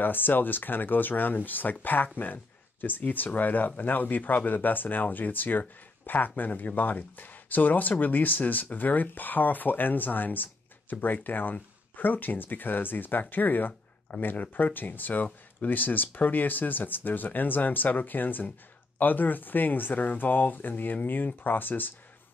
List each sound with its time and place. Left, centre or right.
0.0 s speech: left